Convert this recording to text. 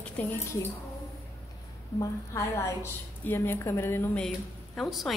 Que tem aqui uma highlight e a minha câmera ali no meio. É um sonho.